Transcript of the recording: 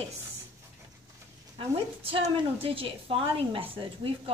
And with the terminal digit filing method, we've got